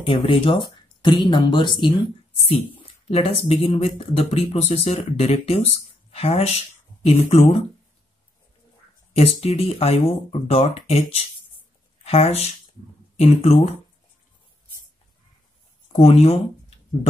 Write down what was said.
Average of three numbers in C. Let us begin with the preprocessor directives. Hash include stdio.h, hash include conio.h.